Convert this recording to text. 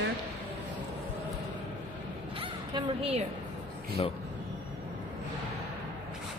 Camera here. No.